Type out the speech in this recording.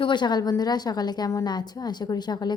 শুভ সকাল বন্ধুরা, সকালে কেমন আছো? আশা করি সকালে।